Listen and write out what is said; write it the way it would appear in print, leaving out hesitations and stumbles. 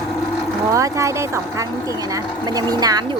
อ๋อใช่ได้สองครั้งจริงๆอะนะ มันยังมีน้ำอยู่